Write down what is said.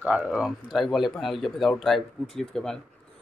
Drive वाले panel या without drive to sleeve के पैनल।